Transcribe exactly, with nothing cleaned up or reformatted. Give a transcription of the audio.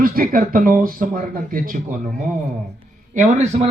సృష్టికర్తను స్మరణ తెచ్చుకొనుము. ఎవరిని స్మరణ?